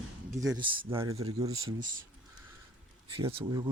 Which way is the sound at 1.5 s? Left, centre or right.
Right.